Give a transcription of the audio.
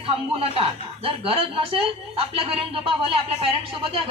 थांबू नका. जर गरज नसेल, आपल्या घरी येऊन झोपा, भले आपल्या पॅरेंट्स सोबत या.